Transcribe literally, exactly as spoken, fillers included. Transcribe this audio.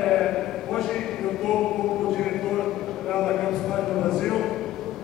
Hoje eu estou como diretor da Campus Party no Brasil.